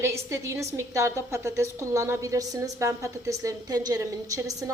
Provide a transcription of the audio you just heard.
İstediğiniz miktarda patates kullanabilirsiniz. Ben patateslerimi tenceremin içerisine